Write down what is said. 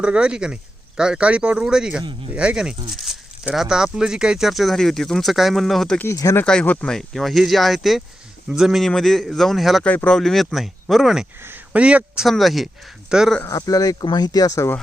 गळाली का नाही? काळी पावडर उडाली का? आहे का नाही? तर आता आपलं जी काही चर्चा झाली होती, तुमचं काय म्हणणं होतं की ह्यानं काही होत नाही किंवा हे जे आहे ते जमिनीमध्ये जाऊन ह्याला काही प्रॉब्लेम येत नाही, बरोबर नाही? म्हणजे एक समजा हे तर आपल्याला एक माहिती असावं.